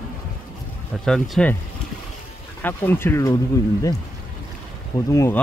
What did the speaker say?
자, 전체 학공치를 노리고 있는데 고등어가.